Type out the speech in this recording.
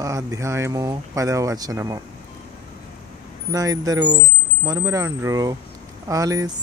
అధ్యాయము 10వ వచనము. నా ఇద్దరు మనుమరాండ్రు ఆలిస్.